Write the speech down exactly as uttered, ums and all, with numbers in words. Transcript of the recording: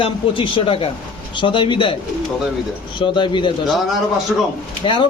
দাম পঁচিশশো টাকা। সদাই বিদায়। সদাই বিদায়। সদাই বিদায় দর্শক। যান, আরো পাঁচশো কম। আরো।